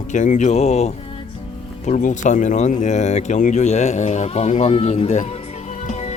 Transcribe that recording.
경주 불국사면은 경주의 관광지인데.